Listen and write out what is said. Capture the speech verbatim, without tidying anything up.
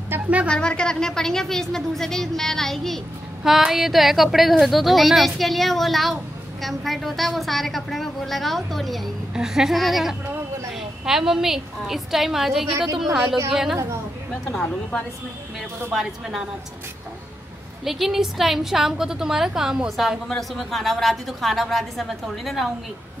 Tub में भर भर के रखने पड़ेंगे, फिर इसमें दूसरे दिन स्मेल आएगी। हाँ ये तो है, कपड़े धो दो तो ना। नहीं तो इसके लिए वो लाओ, कंफर्ट होता है वो, सारे कपड़े में वो लगाओ तो नहीं आएगी। सारे कपड़ों में वो लगाओ। है मम्मी, इस टाइम आ जाएगी तो तुम नहा लोगे है ना? मैं तो नहा लूंगी बारिश में, मेरे को तो बारिश में नहाना अच्छा लगता है। लेकिन इस टाइम शाम को तो तुम्हारा काम होता है। शाम को मैं रसोई में खाना बनाती तो खाना बनाते समय थोड़ी ना नहाऊंगी।